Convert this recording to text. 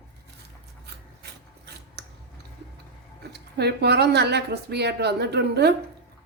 പുറം നല്ല ക്രിസ്പി ആയിട്ട് വന്നിട്ടുണ്ട്.